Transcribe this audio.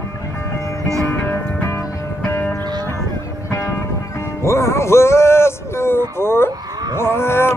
When I was a little boy, one